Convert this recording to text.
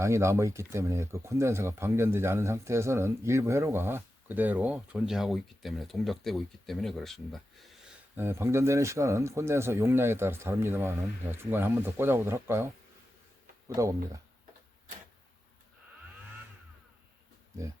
양이 남아있기 때문에 그 콘덴서가 방전되지 않은 상태에서는 일부 회로가 그대로 존재하고 있기 때문에, 동작되고 있기 때문에 그렇습니다. 방전되는 시간은 콘덴서 용량에 따라서 다릅니다만은 중간에 한 번 더 꽂아보도록 할까요? 꽂아봅니다. 네.